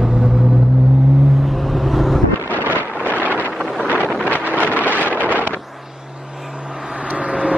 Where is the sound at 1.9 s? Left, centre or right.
Centre.